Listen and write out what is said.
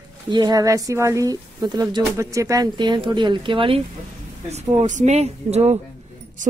ये है वैसी वाली, मतलब जो बच्चे पहनते हैं थोड़ी हल्के वाली स्पोर्ट्स में जो।